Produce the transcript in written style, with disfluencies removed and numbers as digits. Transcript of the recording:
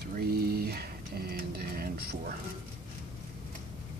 3, and then 4.